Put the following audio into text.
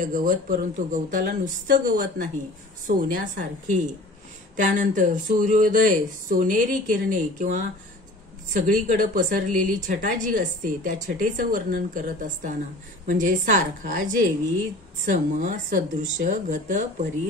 गवत, परंतु गवताला नुसतं गवत नाही, सोन्यासारखी. त्यानंतर सूर्योदय, सोनेरी किरणे किंवा सगळीकडे पसरलेली छटा जी असते त्या छटेचं वर्णन करत असताना म्हणजे सारखा, जेवी, सम, सदृश, गत, परी.